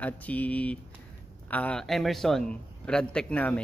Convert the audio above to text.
At si Emerson, Radtech namin.